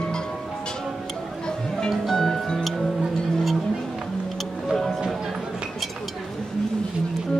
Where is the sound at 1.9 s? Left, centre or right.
Centre.